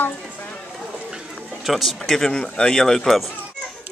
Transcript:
Do you want to give him a yellow glove?